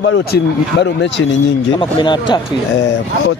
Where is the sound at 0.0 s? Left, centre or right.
Left.